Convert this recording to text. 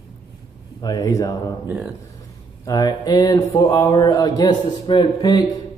Oh, yeah, he's out, huh? Yeah. All right, and for our against the spread pick,